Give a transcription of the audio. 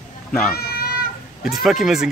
Naam. Itifaki.